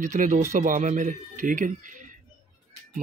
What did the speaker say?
जितने दोस्त अहबाब हैं मेरे, ठीक है जी।